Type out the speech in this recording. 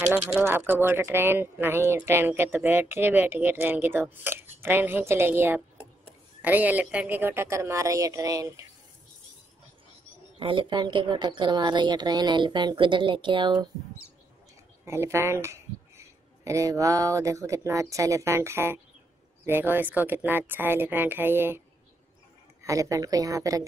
Hello hello, आपका बोल रहा ट्रेन नहीं, ट्रेन के तो बैटरी बैठ गई ट्रेन की, तो ट्रेन नहीं चलेगी आप। अरे एलिफेंट की क्यों टक्कर मार रही है ट्रेन? एलिफेंट की क्यों टक्कर मार रही है ट्रेन? एलिफेंट को इधर लेके आओ। एलिफेंट, अरे वाह, देखो कितना अच्छा एलिफेंट है, देखो इसको कितना अच्छा एलिफेंट है ये। एलिफेंट को यहाँ पे रख।